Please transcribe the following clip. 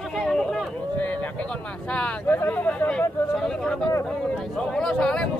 Lha kon masak. 20 soalnya.